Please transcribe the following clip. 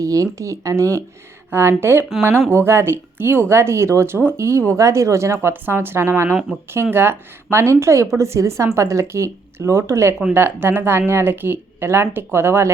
ఏంటి అని అంటే మనం ఉగాది, ఈ ఉగాది ఈరోజు, ఈ ఉగాది రోజున కొత్త సంవత్సరాన మనం ముఖ్యంగా మన ఇంట్లో ఎప్పుడు సిరి సంపదలకి లోటు లేకుండా, ధనధాన్యాలకి ఎలాంటి కొదవ.